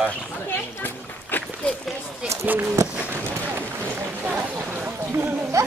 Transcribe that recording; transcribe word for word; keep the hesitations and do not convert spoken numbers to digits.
Okay.